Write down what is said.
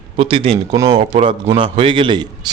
প্রতিদিন কোনো অপরাধ গুনাহ হয়ে গেলেই।